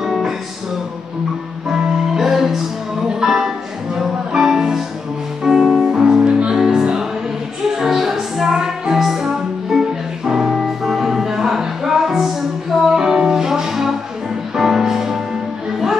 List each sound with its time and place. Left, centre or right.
0.0 s music: centre
1.7 s music: centre
4.4 s music: centre
7.7 s music: centre
10.5 s music: centre